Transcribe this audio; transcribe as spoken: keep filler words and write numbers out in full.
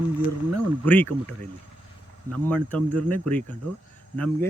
ತಮ್ಮಂದಿರನ್ನೇ ಒಂದು ಗುರಿ ಇಕ್ಕೊಂಬಿಟ್ಟವ್ರೆ ಇಲ್ಲಿ. ನಮ್ಮ ಅಣ್ಣ ತಮ್ಮಂದಿರನ್ನೇ ಗುರಿ ಇಕ್ಕೊಂಡು ನಮಗೆ.